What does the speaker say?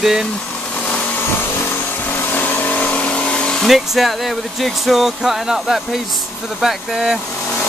In. Nick's out there with a jigsaw cutting up that piece for the back there.